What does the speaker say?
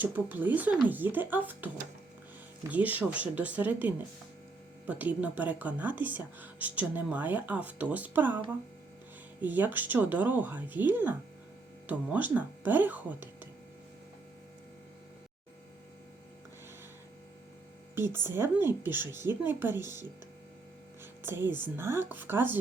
Чи поблизу не їде авто. Дійшовши до середини, потрібно переконатися, що немає авто справа. І якщо дорога вільна, то можна переходити. Підземний пішохідний перехід. Цей знак вказує